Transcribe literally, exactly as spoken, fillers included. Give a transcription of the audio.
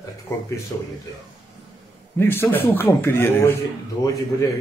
Eto, krompir se jede. Ništa, samo su krompir jedeš. Dođi, dođi, bude.